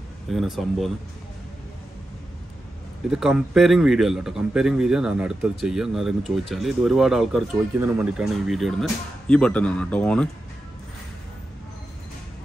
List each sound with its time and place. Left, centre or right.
0.3 s speech: centre
3.1 s speech: centre